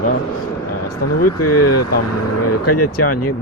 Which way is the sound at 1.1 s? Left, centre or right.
Left.